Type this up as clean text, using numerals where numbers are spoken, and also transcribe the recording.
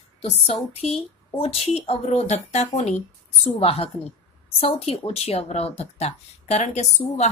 તો સૌથી ઓછી અવરોધકતા કોની? સુવાહકની સૌથી ઓછી અવરોધકતા, કારણ કે સુવાહક.